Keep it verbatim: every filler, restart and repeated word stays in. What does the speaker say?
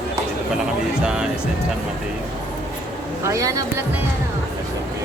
Dito pala kami sa S M San Mateo. O, yan na, vlog na yan. Oh.